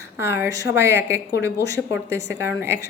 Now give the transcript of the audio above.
আর সবাই এক এক করে বসে পড়তেছে, কারণ।